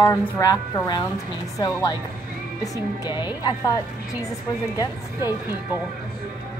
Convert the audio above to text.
Arms wrapped around me, so like, is he gay? I thought Jesus was against gay people.